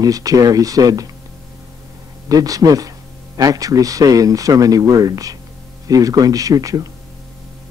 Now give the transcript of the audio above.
His chair, he said, "Did Smith actually say in so many words that he was going to shoot you?"